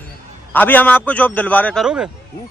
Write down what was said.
अभी हम आपको जॉब दिलवा रहे, करोगे?